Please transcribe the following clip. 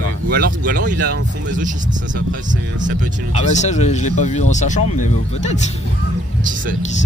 Ou alors il a un fond masochiste. Ça après, ça peut être une autre Ah bah ça, je l'ai pas vu dans sa chambre, mais peut-être. Qui sait? Qui sait?